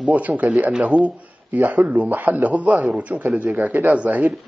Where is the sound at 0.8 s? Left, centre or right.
Centre.